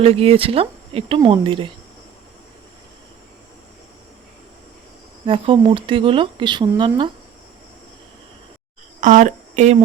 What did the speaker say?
গিয়েছিলাম একটু মন্দিরে। দেখো মূর্তিগুলো কি সুন্দর না? আর এই